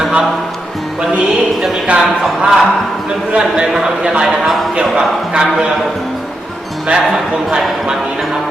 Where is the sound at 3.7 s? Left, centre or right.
Centre.